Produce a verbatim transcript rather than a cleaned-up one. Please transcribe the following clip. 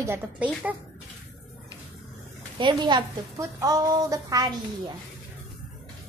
We got the plate. Then we have to put all the patty.